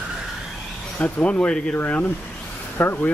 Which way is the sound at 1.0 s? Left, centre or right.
Left.